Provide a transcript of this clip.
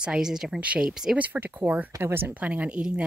Sizes, different shapes. It was for decor. I wasn't planning on eating them.